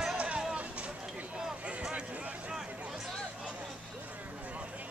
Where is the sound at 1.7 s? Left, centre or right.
Right.